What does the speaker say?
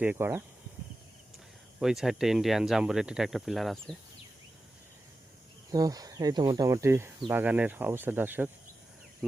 দিয়ে করা। ওই সাইডটা ইন্ডিয়ান জাম্বুরেটের একটা পিলার আছে। তো এই তো মোটামুটি বাগানের অবস্থা দর্শক।